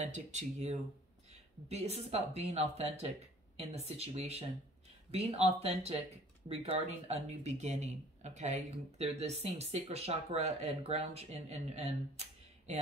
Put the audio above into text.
To you. This is about being authentic in the situation. Being authentic regarding a new beginning, okay? They're the same sacral chakra and ground and